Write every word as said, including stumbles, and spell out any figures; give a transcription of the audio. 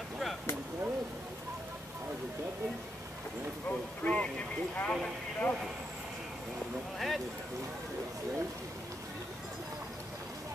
Canteros, Arthur Dudley, Boat three, give me half a feet up. Ahead. Race.